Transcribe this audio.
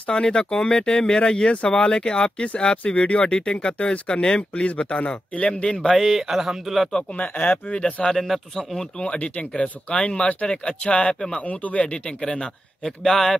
Pakistani the comment है, मेरा ये सवाल है कि आप किस ऐप से वीडियो एडिटिंग करते हो, इसका नेम प्लीज बताना। इलमदीन भाई, अल्हम्दुलिल्लाह तुहाकूं मैं ऐप भी दसा देंदा, तुसां ऊं तू एडिटिंग करेसो। काइन मास्टर एक अच्छा ऐप है, मैं ऊं तू भी एडिटिंग करेना। एक ॿिया ऐप।